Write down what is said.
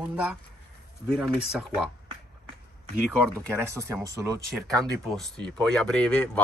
Verrà messa qua. Vi ricordo che adesso stiamo solo cercando i posti, poi a breve.